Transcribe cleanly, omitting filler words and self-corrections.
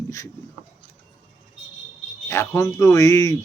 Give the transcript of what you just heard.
সেগুলো। এখন তো এই।